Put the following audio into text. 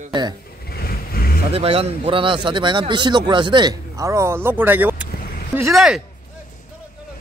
Sathi bhai khan, purana sathi bhai khan bishi log kuri ase de. Aro log kuri thakibo. Nisi de.